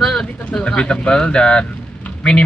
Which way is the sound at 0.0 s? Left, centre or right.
Centre.